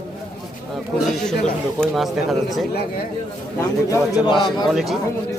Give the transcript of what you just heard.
খুবই সুন্দর সুন্দর কই মাছ দেখা যাচ্ছে। এই যে দেখতে পাচ্ছেন মাছের কোয়ালিটি।